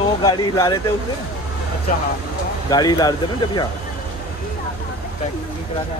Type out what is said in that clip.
वो गाड़ी हिला रहे थे उससे। अच्छा हाँ, गाड़ी हिला रहे थे ना जब यहाँ। पैकिंग कराने।